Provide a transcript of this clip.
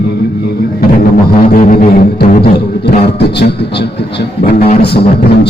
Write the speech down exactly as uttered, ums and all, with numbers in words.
മഹാദേവനെയും തൊഴുത് പ്രാർത്ഥിച്ച് ഭണ്ഡാര സമർപ്പണം.